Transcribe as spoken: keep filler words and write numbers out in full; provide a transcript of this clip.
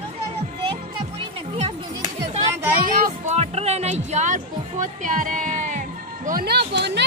देख मैं पूरी नदियां गिली। वाटर है ना यार, बहुत प्यारा है। बोनो बोनो।